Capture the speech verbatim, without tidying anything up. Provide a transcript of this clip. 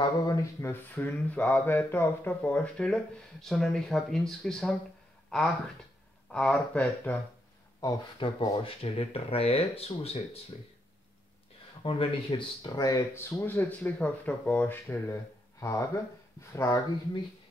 Habe aber nicht mehr fünf Arbeiter auf der Baustelle, sondern ich habe insgesamt acht Arbeiter auf der Baustelle, drei zusätzlich. Und wenn ich jetzt drei zusätzlich auf der Baustelle habe, frage ich mich,